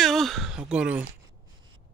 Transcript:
Now I'm gonna.